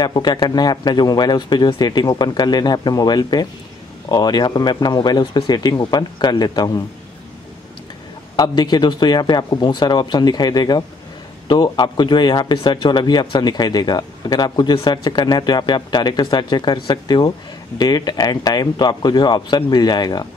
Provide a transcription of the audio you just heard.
आपको क्या करना है, अपना जो मोबाइल है उस पर जो है सेटिंग ओपन कर लेना है अपने मोबाइल पे। और यहाँ पे मैं अपना मोबाइल है उस पर सेटिंग ओपन कर लेता हूँ। अब देखिए दोस्तों, यहाँ पे आपको बहुत सारा ऑप्शन दिखाई देगा। तो आपको जो है यहाँ पे सर्च वाला भी ऑप्शन दिखाई देगा। अगर आपको जो सर्च करना है तो यहाँ पे आप डायरेक्ट सर्च कर सकते हो date and time, तो आपको जो है ऑप्शन मिल जाएगा।